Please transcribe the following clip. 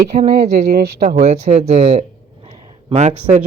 এখানে যে জিনিসটা হয়েছে যে মার্কসের।